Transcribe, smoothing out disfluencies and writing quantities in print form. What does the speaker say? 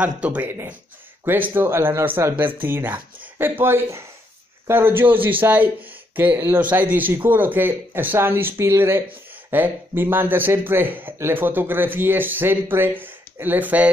Tanto bene. Questo alla nostra Albertina. E poi, caro Giosi, sai che lo sai di sicuro che Sani Spillere mi manda sempre le fotografie, sempre le feste.